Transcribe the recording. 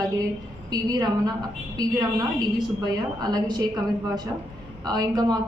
అలాగే పివి రమణ, డివి సుబ్బయ్య, అలాగే షేక్ అమీర్ బాషా, ఇంకా మా.